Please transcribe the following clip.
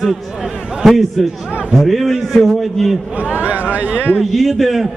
Тисяч гривень сьогодні поїде.